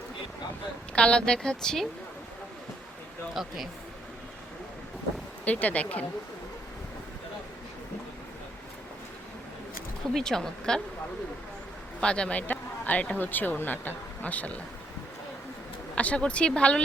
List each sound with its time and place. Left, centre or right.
0.9 s a woman's voice: centre
3.3 s speech: centre
5.5 s speech: centre
10.2 s a woman's voice: centre
11.9 s speech: centre
16.0 s a woman's voice: centre